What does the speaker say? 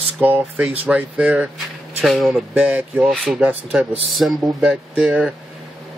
Skull face right there. Turn it on the back. You also got some type of symbol back there.